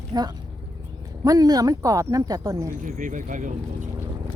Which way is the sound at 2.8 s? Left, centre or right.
Right.